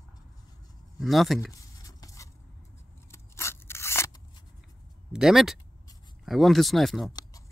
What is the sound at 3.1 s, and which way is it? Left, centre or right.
Scissors, centre.